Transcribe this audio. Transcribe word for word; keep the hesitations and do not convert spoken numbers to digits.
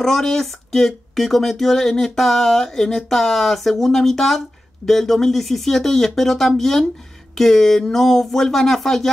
Errores que, que cometió en esta, en esta segunda mitad del dos mil diecisiete, y espero también que no vuelvan a fallar.